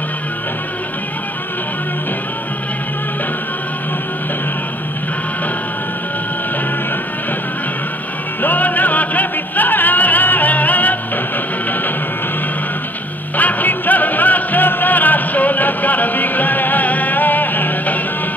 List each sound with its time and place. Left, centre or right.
8.4 s music: left
13.4 s music: left